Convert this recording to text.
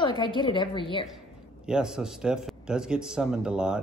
Like I get it every year. Yeah, so Steph does get summoned a lot.